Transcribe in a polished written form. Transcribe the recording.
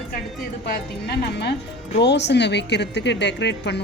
அதுக்கடுத்து இது பார்த்திங்கன்னா நம்ம ரோஸுங்க வைக்கிறதுக்கு டெக்கரேட் பண்ணுவோம்.